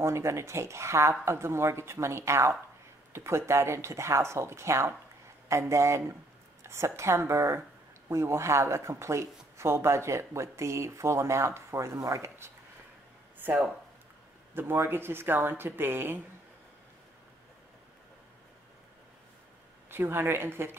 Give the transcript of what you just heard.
Only going to take half of the mortgage money out to put that into the household account. And then September, we will have a complete full budget with the full amount for the mortgage. So the mortgage is going to be $250.